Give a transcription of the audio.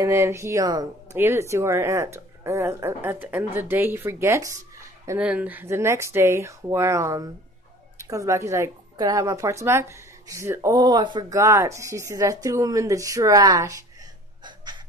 And then he gives it to her, and at the end of the day he forgets. And then the next day, where comes back, he's like, "Can I have my parts back?" She said, "Oh, I forgot." She says, "I threw them in the trash."